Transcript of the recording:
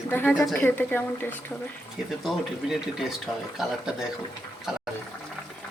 দেখা যাক খেতে কেমন টেস্ট হবে। খেতে তো ডেফিনেটলি টেস্ট হবে, কালারটা দেখো, কালার।